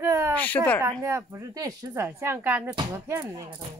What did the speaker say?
这个石子儿干的不是对石子儿，像干的土豆片那个东西。